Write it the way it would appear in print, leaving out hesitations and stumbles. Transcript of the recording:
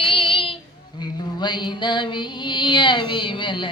విలువైనవి అవి.